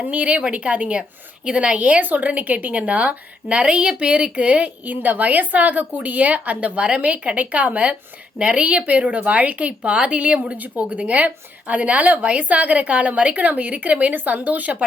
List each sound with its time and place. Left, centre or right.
0.0 s speech: right
4.8 s a woman's voice: right